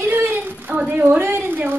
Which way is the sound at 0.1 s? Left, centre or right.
Right.